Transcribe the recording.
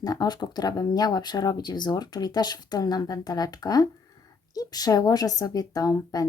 Na oczko, która bym miała przerobić wzór, czyli też w tylną pęteleczkę i przełożę sobie tą pętelkę.